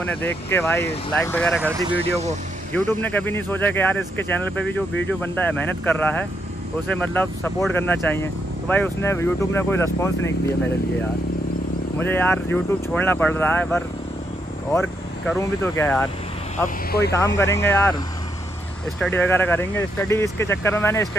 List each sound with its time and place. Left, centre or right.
0.0 s speech: centre
1.6 s speech: centre
2.0 s speech: right
2.9 s speech: centre
12.0 s speech: centre
16.6 s speech: left
17.1 s speech: centre
18.9 s speech: centre